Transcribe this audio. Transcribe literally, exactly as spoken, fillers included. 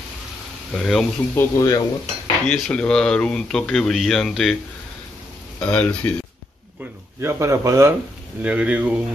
Agregamos un poco de agua y eso le va a dar un toque brillante al fideo. Bueno, ya para apagar le agrego un